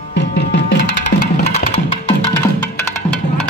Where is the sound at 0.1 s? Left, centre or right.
Left.